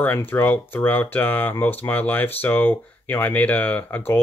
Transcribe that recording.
And throughout most of my life. So, I made a goal.